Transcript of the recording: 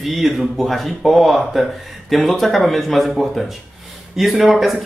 Vidro, borracha de porta, temos outros acabamentos mais importantes. E isso não é uma peça que